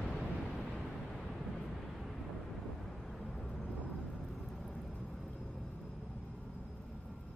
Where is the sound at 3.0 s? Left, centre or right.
Centre.